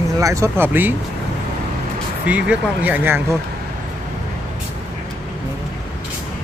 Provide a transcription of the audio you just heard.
Lãi suất hợp lý, phí viết nó nhẹ nhàng thôi.